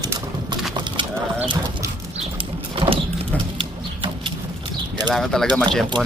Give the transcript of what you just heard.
Yan. Kailangan talaga matsyempohan.